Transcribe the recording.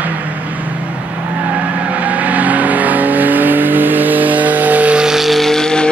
(no speech)